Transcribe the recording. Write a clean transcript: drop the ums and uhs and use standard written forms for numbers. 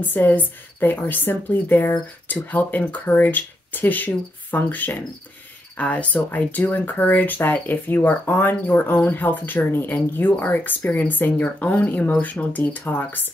They are simply there to help encourage tissue function. So I do encourage that if you are on your own health journey and you are experiencing your own emotional detox,